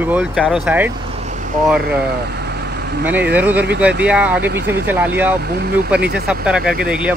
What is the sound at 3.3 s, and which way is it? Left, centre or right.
Speech, centre.